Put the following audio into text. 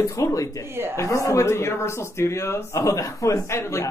Totally did. Yeah. Like, remember we went to Universal Studios? Oh, that was... And like